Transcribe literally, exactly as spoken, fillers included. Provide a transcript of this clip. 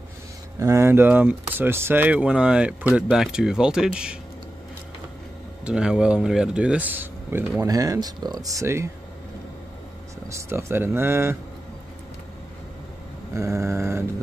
And um, so say when I put it back to voltage, I don't know how well I'm gonna be able to do this with one hand, but let's see. So stuff that in there, and